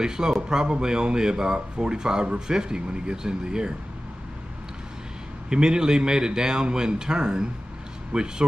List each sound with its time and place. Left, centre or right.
0.0 s speech: centre
5.5 s speech: centre